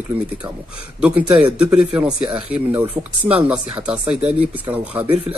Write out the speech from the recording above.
Le médicament. Donc انت de préférence يا أخي من الفوق تسمع النصيحة تاع الصيدلي، parce que راهو خبير في.